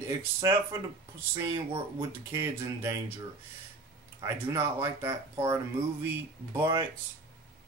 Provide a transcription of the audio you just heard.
Except for the scene with the kids in danger. I do not like that part of the movie, but